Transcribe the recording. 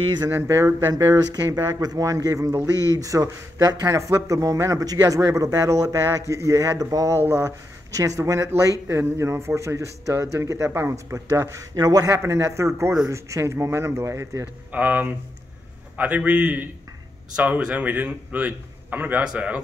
And then Ben Barris came back with one, gave him the lead. So that kind of flipped the momentum. But you guys were able to battle it back. You had the ball, chance to win it late, and unfortunately just didn't get that bounce. But what happened in that third quarter just changed momentum the way it did. I think we saw who was in. We didn't really. I'm gonna be honest. I don't.